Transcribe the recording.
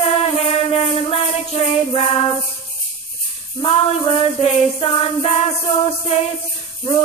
Hand and Atlantic trade routes. Mali was based on vassal states.